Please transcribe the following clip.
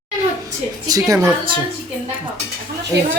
হচ্ছে। চিকেন হচ্ছে। চিকেন দেখো, এখনো।